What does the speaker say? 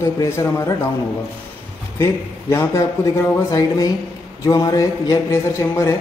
Pressure हमारा down होगा। फिर यहाँ पे आपको दिख रहा होगा साइड में ही जो हमारा एक air pressure chamber है।